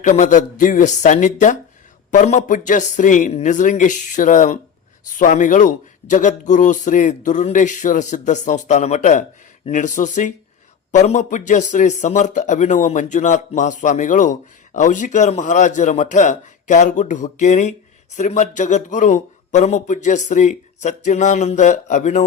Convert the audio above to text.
ಕಾರ್ಯಕ್ರಮದ ದಿವ್ಯ ಸಾನ್ನಿಧ್ಯ ಪರಮಪೂಜ್ಯ ಶ್ರೀ ನಿಜಲಿಂಗೇಶ್ವರ ಸ್ವಾಮಿಗಳು, ಜಗದ್ಗುರು ಶ್ರೀ ದುರುಂಡೇಶ್ವರ ಸಿದ್ಧ ಸಂಸ್ಥಾನ ಮಠ, ನಿಡಸೋಸಿ. ಪರಮಪೂಜ್ಯ ಶ್ರೀ ಸಮರ್ಥ ಅಭಿನವ ಮಂಜುನಾಥ್ ಮಹಾಸ್ವಾಮಿಗಳು, ಔಜಿಕರ್ ಮಹಾರಾಜರ ಮಠ, ಕ್ಯಾರ್ಗುಡ್, ಹುಕ್ಕೇರಿ. ಶ್ರೀಮದ್ ಜಗದ್ಗುರು ಪರಮಪೂಜ್ಯ ಶ್ರೀ ಸಚ್ಚಿದಾನಂದ ಅಭಿನವ.